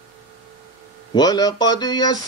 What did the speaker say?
ولقد.